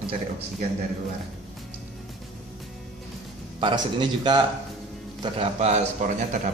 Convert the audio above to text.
Mencari oksigen dari luar. Parasit ini juga terdapat sporanya.